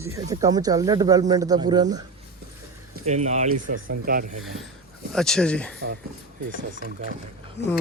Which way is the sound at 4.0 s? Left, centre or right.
Right.